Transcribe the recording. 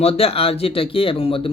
মধ্যে আরজিটা কি এবং মধ্যে।